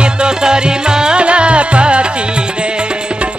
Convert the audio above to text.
तो सारी माला पाछी रे।